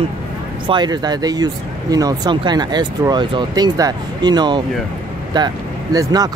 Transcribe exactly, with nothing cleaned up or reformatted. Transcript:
Fighters that they use, you know, some kind of steroids or things that, you know, Yeah. that let's not.